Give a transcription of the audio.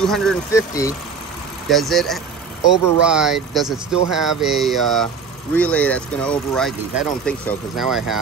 250, does it override? Does it still have a relay that's going to override these? I don't think so, because now I